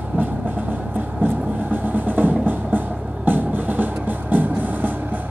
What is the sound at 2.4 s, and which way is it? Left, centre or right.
Music, right.